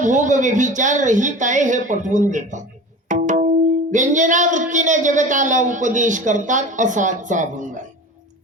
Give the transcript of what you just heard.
भोग व्यभिचार रहित आहे हे पटवून देतात. व्यंजनावृत्तीने जगताला उपदेश करतात, असा आजचा अभंग आहे.